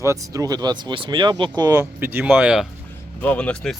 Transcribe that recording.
22-28 яблуко підіймає два виносних.